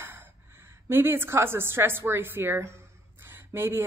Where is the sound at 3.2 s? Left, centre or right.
Right.